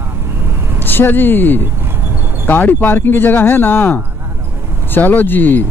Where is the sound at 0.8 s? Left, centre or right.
Left.